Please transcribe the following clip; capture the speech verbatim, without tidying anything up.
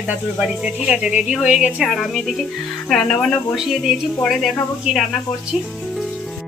দাদুর বাড়িতে, ঠিক আছে, রেডি হয়ে গেছে। আর আমি এদিকে রান্নাবান্না বসিয়ে দিয়েছি, পরে দেখাবো কি রান্না করছি।